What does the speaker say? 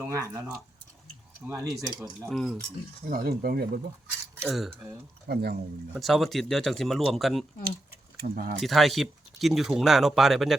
โรงงานแล้วเนาะ โรงงานรีไซเคิลแล้ว ไม่น่าจะไปโรงเรียนเบิดบ่ เออ เออ มันยัง วันเสาร์วันอาทิตย์เดี๋ยวจังสิมารวมกัน มันพา สิถ่ายคลิปกินอยู่ทุ่งนาเนาะ ปลาได้บรรยา